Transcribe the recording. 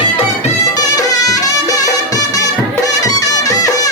(no speech)